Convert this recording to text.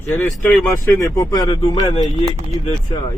Через три машини попереду мене їде ця.